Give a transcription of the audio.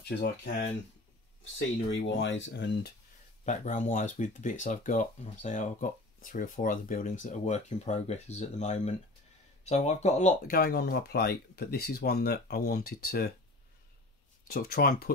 As I can, scenery wise and background wise, with the bits I've got. I say I've got 3 or 4 other buildings that are work in progresses at the moment, so I've got a lot going on my plate, but this is one that I wanted to sort of try and put